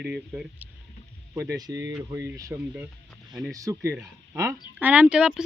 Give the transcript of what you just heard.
Acre पदशीर होईल समद आणि सुखी राहा. हा. आणि आमच्या बापू.